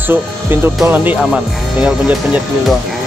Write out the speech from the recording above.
Masuk pintu tol nanti aman, tinggal pencet-pencet gitu doang.